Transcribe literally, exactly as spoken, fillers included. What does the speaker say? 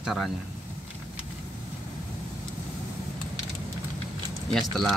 Caranya. Ya, setelah.